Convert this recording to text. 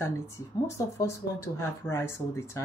Alternative. Most of us want to have rice all the time.